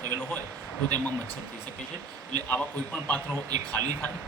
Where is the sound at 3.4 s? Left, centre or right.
Right.